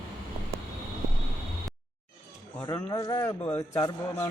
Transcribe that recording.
ঘটনাটা চার।